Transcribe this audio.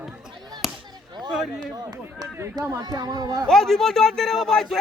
ও দুই ball dot দে রে ও ভাই।